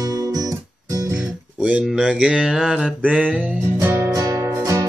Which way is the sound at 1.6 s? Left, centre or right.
Centre.